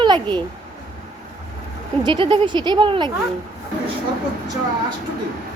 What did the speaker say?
লাগে? তুমি যেটা দেখো সেটাই ভালো লাগে। সর্বোচ্চ 8 দিন।